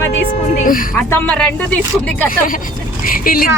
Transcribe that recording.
తీసుకుంది, అత్తమ్మ రెండు తీసుకుంది కదా. వీళ్ళు.